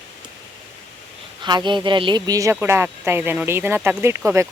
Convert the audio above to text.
ಹಾಗೆ ಇದರಲ್ಲಿ ಬೀಜ ಕೂಡ ಆಗ್ತಾ ಇದೆ ನೋಡಿ. ಇದನ್ನು ತೆಗೆದಿಟ್ಕೋಬೇಕು.